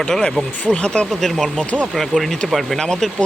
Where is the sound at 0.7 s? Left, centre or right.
Left.